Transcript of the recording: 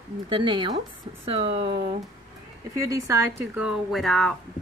The nails. So if you decide to go without